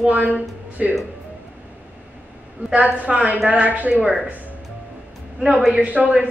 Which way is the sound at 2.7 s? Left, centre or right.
Right.